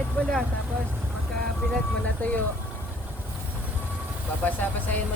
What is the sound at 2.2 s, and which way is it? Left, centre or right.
Speech, left.